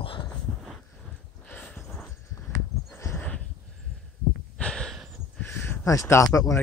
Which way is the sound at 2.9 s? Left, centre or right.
Left.